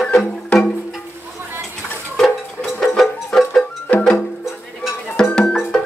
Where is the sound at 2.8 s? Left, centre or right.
Centre.